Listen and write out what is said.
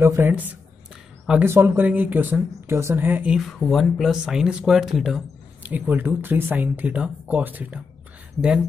Hello friends, आगे solve करेंगे question. Question है if 1 plus sine square theta equal to 3 sine theta cos theta, then।